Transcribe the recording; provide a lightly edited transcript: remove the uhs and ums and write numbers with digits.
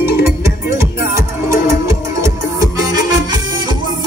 แม่มึงงาม